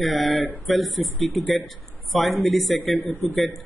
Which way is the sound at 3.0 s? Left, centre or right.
Left.